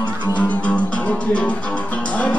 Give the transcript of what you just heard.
Ok.